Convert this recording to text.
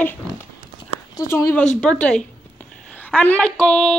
That's on Levi's birthday. I'm Michael.